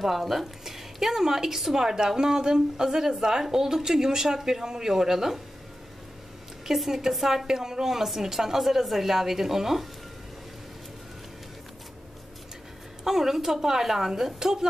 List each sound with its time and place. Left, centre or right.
0.0 s a woman's voice: centre
6.6 s a woman's voice: centre
13.0 s a woman's voice: centre